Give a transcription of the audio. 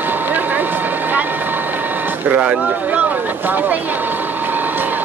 Ranyo.